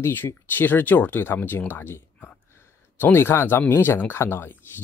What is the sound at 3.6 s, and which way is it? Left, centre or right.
Speech, left.